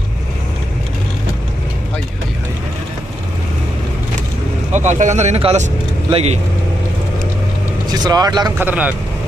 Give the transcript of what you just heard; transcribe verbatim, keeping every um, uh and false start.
हाय हाय हाय। और काल अंदर इन कालस लगी। ژراٹ लागन खतरनाक।